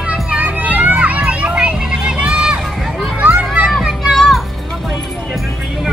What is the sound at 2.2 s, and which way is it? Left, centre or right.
Run, right.